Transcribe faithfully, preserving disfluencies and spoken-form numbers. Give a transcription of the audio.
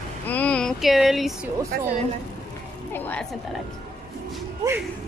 Mmm, qué delicioso. Ay, me voy a sentar aquí.